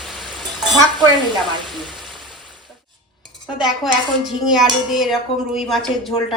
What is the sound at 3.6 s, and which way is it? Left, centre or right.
Speech, centre.